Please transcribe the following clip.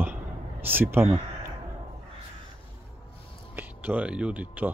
Sipano. I to je, ljudi, to.